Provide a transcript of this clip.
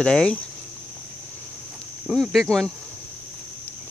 Today. Ooh, big one.